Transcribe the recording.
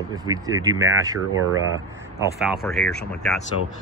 If we do mash or alfalfa hay or something like that. So